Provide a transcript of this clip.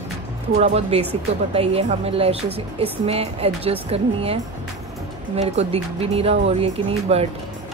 थोड़ा बहुत बेसिक तो पता ही है हमें, लैशेस इसमें एडजस्ट करनी है। मेरे को दिख भी नहीं रहा हो रही है कि नहीं, बट।